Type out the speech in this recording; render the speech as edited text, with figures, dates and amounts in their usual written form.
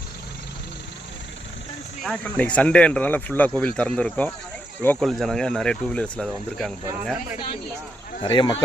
இன்றைக்கி சண்டேன்றனால ஃபுல்லாக கோவில் திறந்துருக்கோம். லோக்கல் ஜனங்க நிறைய டூ வீலர்ஸில் அதை வந்திருக்காங்க பாருங்கள். நிறைய மக்கள்.